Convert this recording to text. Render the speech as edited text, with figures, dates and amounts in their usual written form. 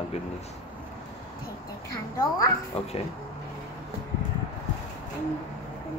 Goodness. Take the candle off. Okay. And